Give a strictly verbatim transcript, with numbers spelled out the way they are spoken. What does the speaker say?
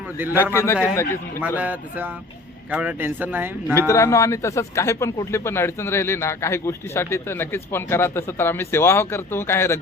नक्की, दिलदार माणूस आहे. नक्कीच, नक्कीच. तुम्हाला तसं काय म्हणा टेन्शन नाही ना. मित्रांनो, आणि तसंच काही पण कुठली पण अडचण राहिली ना काही गोष्टीसाठी, तर नक्कीच फोन करा. तसं तर आम्ही सेवा करतो काही.